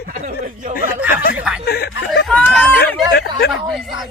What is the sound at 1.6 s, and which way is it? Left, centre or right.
Snicker, left.